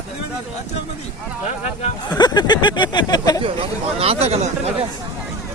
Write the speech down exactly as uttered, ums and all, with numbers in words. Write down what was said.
നാസാക്കണ്ട.